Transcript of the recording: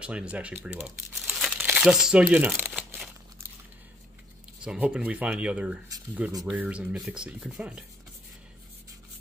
Land is actually pretty low. Just so you know. So I'm hoping we find the other good rares and mythics that you can find.